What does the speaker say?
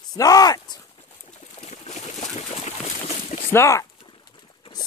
Snot! Snot!